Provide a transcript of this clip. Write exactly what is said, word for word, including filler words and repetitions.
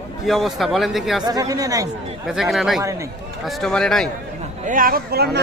কি অবস্থা বলেন দেখি আজকে? নাই। বেচা কেনা নাই, কাস্টমারে নাই। এই আগত বলেন।